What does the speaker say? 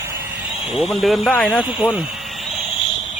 โอ้มันเดินได้นะทุกคน